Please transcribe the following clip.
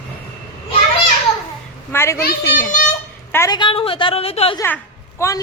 મારી ગુલ્ફી હે. તારે કાણું હોય? તારો લેતો આવજા. કોણ?